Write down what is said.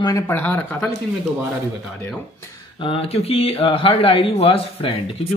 मैंने पढ़ा रखा था लेकिन मैं दोबारा भी बता दे रहा हूँ, क्योंकि हर diary was friend, क्योंकि।